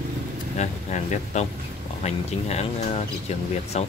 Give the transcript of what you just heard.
Đây, hàng Dekton, bảo hành chính hãng thị trường Việt 6.